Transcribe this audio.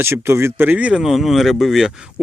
Начебто відперевірено, ну не робив я.